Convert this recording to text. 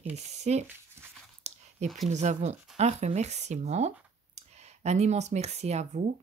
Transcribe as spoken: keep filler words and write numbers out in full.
Ici. Et puis nous avons un remerciement. Un immense merci à vous.